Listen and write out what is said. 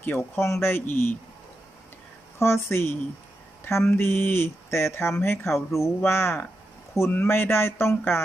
เกี่ยวข้องได้อีก ข้อ 4 ทำดีแต่ทำให้เขารู้ว่าคุณไม่ได้ต้องการ